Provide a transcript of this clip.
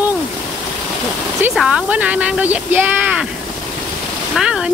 Xí sọn bữa nay mang đôi dép da. Má ơi.